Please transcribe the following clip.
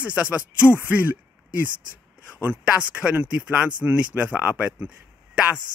Ist das, was zu viel ist. Und das können die Pflanzen nicht mehr verarbeiten. Das